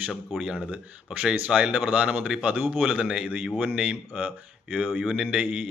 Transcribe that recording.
കൂടിയാണിത്. പക്ഷേ ഇസ്രായേലിന്റെ പ്രധാനമന്ത്രി പതിവ് പോലെ തന്നെ ഇത് യുഎന്നിന്റെ ഈ